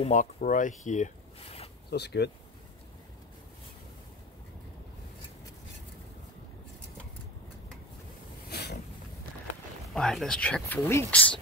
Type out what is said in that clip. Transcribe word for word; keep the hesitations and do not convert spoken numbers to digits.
Mark right here. That's good. Alright, let's check for leaks.